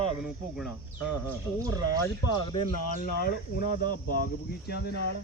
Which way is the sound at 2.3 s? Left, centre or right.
Centre.